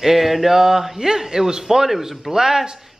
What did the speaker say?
And yeah, it was fun. It was a blast.